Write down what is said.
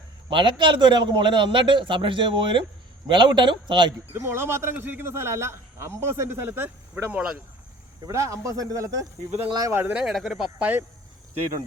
മഴക്കാലത്ത് വരെ നമുക്ക് മുളകിനെ നന്നായിട്ട് സംരക്ഷിച്ച് പോകാനും വിളവിട്ടാനും സഹായിക്കും. ഇത് മുളക് മാത്രം കൃഷി ചെയ്യുന്ന സ്ഥലമല്ല. 50 സെന്റ് സ്ഥലത്ത് ഇവിടെ മുളക്, ഇവിടെ 50 സെന്റ് സ്ഥലത്ത് വിവിധങ്ങളായ വഴുതന, ഇടയ്ക്കൊരു പപ്പായും ചെയ്തിട്ടുണ്ട്.